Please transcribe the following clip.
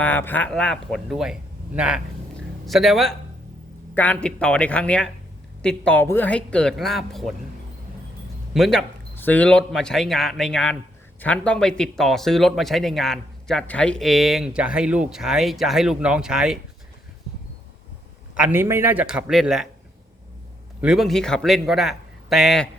พระลาภผลด้วยนะ แสดงว่าการติดต่อในครั้งนี้ติดต่อเพื่อให้เกิดลาภผล เหมือนกับซื้อรถมาใช้งานในงาน ฉันต้องไปติดต่อซื้อรถมาใช้ในงาน จะใช้เองจะให้ลูกใช้จะให้ลูกน้องใช้ อันนี้ไม่น่าจะขับเล่นแล้ว หรือบางทีขับเล่นก็ได้ แต่